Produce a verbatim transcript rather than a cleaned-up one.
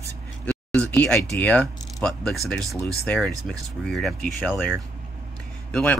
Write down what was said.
It was an neat idea, but like I said, they're just loose there, and it just makes this weird empty shell there. The one